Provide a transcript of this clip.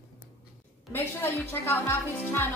Make sure that you check out Rafi's channel.